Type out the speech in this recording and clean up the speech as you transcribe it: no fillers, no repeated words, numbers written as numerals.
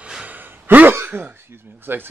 Excuse me. Looks like